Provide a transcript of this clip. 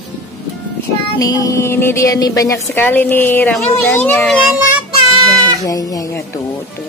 Nih, ini dia nih, banyak sekali nih rambutannya. Iya, tuh.